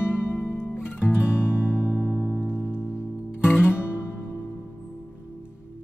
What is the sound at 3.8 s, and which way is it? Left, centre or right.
Music, left.